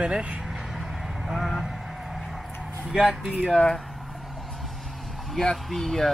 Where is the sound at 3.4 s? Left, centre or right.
Centre.